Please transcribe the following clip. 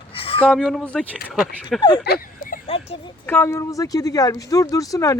Kamyonumuzda kedi var. Ben kedi. Kamyonumuza kedi gelmiş. Dur dursun anne.